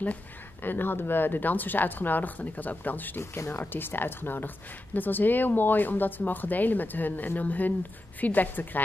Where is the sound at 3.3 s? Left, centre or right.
Left.